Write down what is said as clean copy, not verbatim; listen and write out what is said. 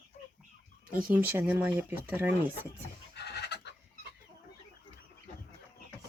Їм ще немає 1,5 місяці.